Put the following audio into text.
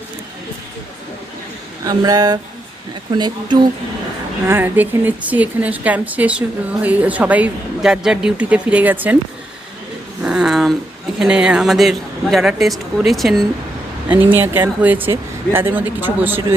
আমরা এখন একটু দেখে নিচ্ছি, এখানে ক্যাম্প শেষ হয়ে সবাই যার যার ডিউটিতে ফিরে গেছেন। এখানে আমাদের যারা টেস্ট করেছেন, অ্যানিমিয়া ক্যাম্প হয়েছে, তাদের মধ্যে কিছু বসে রয়েছে।